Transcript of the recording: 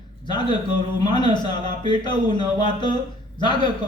जाग करू मानसाला पेटवून वात, जाग.